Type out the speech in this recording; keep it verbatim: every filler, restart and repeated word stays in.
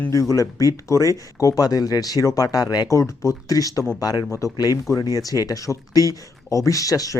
দুই গোলে বিট করে কোপা দেল রের শিরোপাটা রেকর্ড বত্রিশতম বারের মতো ক্লেম করে নিয়েছে। এটা সত্যিই অবিশ্বাস্য।